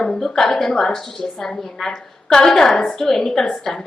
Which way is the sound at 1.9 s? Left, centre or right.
Left.